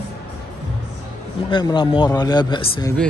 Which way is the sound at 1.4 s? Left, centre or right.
Centre.